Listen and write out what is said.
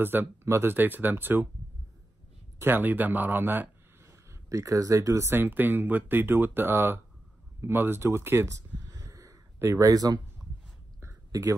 Mother's Day to them too. Can't leave them out on that, because they do the same thing what they do with the mothers do with kids. They raise them, they give